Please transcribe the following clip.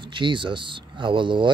Jesus our Lord.